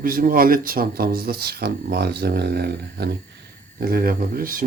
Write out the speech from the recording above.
Bizim alet çantamızda çıkan malzemelerle hani neler yapabiliriz?